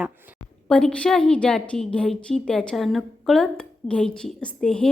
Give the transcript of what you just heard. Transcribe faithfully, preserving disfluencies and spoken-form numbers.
परीक्षा ही ज्याची घ्यायची त्याच्या नकळत घ्यायची असते. हे.